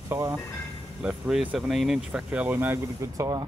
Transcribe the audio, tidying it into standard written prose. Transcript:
Tyre. Left rear 17-inch factory alloy mag with a good tyre.